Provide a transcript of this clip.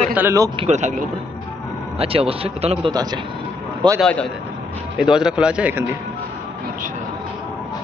তাহলে লোক কি করে থাকলো উপরে? আছে অবশ্যই, কোথাও না কোথাও তো আছে। ওই তো, ওই তো, ওই তো। এই দরজাটা খোলা আছে এখান দিয়ে। আচ্ছা।